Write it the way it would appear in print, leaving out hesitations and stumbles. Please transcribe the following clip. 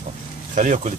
خليه ياكل.